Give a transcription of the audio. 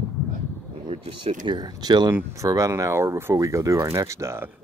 And we're just sitting here chilling for about an hour before we go do our next dive.